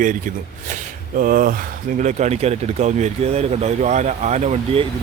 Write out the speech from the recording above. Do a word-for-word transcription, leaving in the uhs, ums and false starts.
വിചാരിക്കുന്നു. നിങ്ങളെ കാണിക്കാനായിട്ട് എടുക്കാമെന്ന് വിചാരിക്കുന്നു. ഏതായാലും കണ്ടോ, ഒരു ആന ആന വണ്ടിയെ ഇതിൽ.